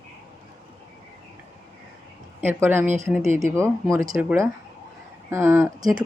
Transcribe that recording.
এরপরে আমি এখানে দিয়ে দিব মরিচের গুঁড়া। যেহেতু